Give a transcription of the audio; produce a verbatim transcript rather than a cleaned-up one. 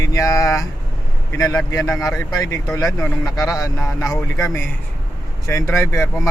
Niya pinalagyan ng R F I D tulad no, nung nakaraan na nahuli kami. Siya yung driver,